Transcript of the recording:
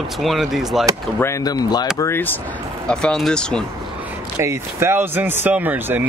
To one of these like random libraries, I found this one, 1,000 Summers and